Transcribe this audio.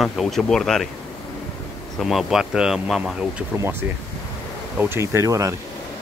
Ia ce bord are. Să mă bată mama, ia ce frumoasă e. Ia ce interior are.